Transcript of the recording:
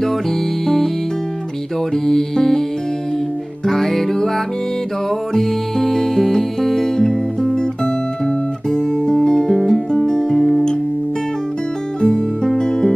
緑、カエルは緑。